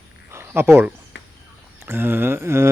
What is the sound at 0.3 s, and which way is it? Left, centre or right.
Cricket, right.